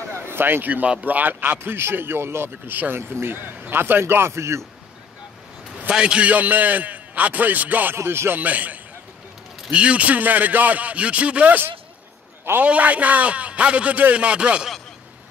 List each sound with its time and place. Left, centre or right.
0.1 s a sound: right
1.0 s speech: right
2.5 s a man's voice: right
3.0 s speech: right
4.0 s speech: right
5.9 s a man's voice: centre
7.9 s music: right
8.4 s a man's voice: right
12.6 s speech: right